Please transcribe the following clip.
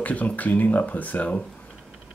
Keeps on cleaning up herself.